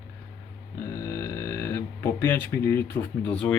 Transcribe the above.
Po 5 ml mi dozuje.